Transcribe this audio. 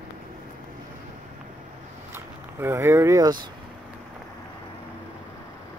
Well, here it is.